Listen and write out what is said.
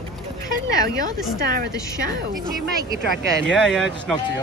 Hello, you're the star of the show. Did you make your dragon? Yeah, just knocked it.